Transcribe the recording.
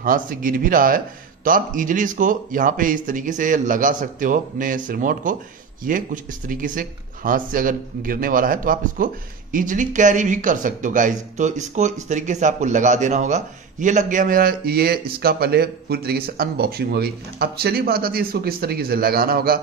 हाथ से गिर भी रहा है तो आप इजीली इसको यहाँ पे इस तरीके से लगा सकते हो अपने इस रिमोट को। ये कुछ इस तरीके से हाथ से अगर गिरने वाला है तो आप इसको इजीली कैरी भी कर सकते हो गाइज। तो इसको इस तरीके से आपको लगा देना होगा। ये लग गया मेरा, ये इसका पहले पूरी तरीके से अनबॉक्सिंग हो गई। अब चलिए बात आती है इसको किस तरीके से लगाना होगा।